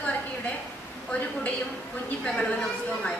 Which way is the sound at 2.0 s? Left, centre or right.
Centre.